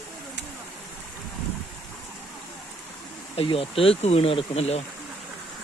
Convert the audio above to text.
അയ്യോ, തേക്ക് വീണ് കിടക്കണല്ലോ.